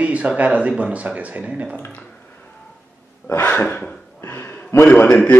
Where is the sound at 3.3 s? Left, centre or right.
Left.